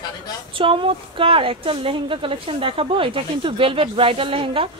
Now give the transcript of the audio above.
চমৎকার একটা লেহেঙ্গা কালেকশন দেখাবো। এটা কিন্তু ভেলভেট ব্রাইডাল লেহেঙ্গা।